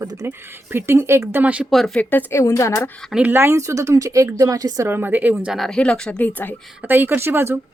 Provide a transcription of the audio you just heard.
पद्धतीने फिटिंग एकदम अशी परफेक्टच येऊन जाणार आणि लाईनसुद्धा तुमची एकदम अशी सरळमध्ये येऊन जाणार, हे लक्षात घ्यायचं आहे. आता इकडची बाजू.